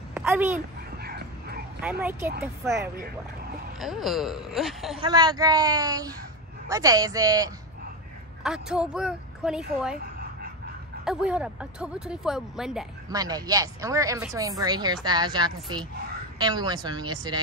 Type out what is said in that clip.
I mean, I might get the furry one. Ooh. Hello, Gray. What day is it? October 24. Oh, wait, hold up. October 24, Monday. Monday, yes. And we're in between braid hairstyles, y'all can see. And we went swimming yesterday.